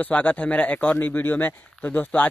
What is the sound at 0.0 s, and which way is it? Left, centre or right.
Speech, left.